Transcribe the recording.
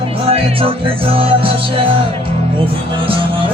ভাঙে, চোখে জল আসে আর অভিমান আমার।